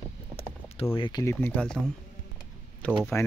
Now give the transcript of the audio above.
तो ये क्लिप निकालता हूँ। तो फाइनल।